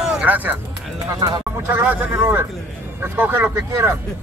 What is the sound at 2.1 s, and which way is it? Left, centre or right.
A man's voice, right.